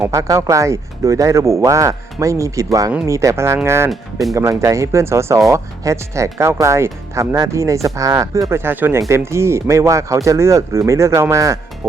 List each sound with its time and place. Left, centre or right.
0.1 s speech: right
3.8 s speech: centre
4.4 s speech: right
8.5 s speech: right
9.0 s speech: right